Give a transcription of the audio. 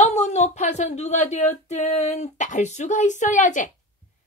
너무 높아서 누가 되었든 딸 수가 있어야지.